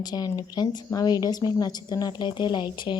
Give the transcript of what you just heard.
చేయండి ఫ్రెండ్స్. మా వీడియోస్ మీకు నచ్చుతున్నట్లయితే లైక్ చేయండి.